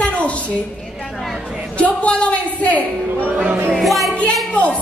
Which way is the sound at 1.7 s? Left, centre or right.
Left.